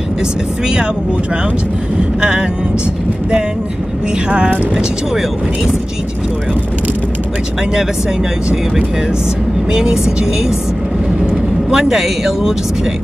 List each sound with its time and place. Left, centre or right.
2.1 s speech: right
9.7 s speech: centre
11.7 s speech: centre